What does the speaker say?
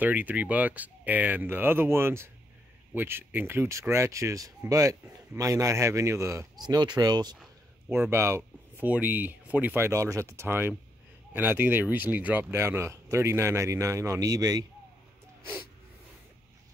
33 bucks. And the other ones, which include scratches but might not have any of the snail trails, were about $40, $45 at the time. And I think they recently dropped down to $39.99 on eBay.